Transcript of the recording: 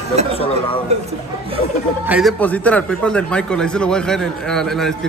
De un solo lado. Ahí depositen al PayPal del Michael, ahí se lo voy a dejar en la descripción.